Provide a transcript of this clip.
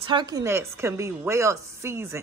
Turkey necks can be well seasoned.